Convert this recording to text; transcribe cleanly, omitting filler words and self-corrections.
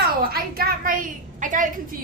I got it confused.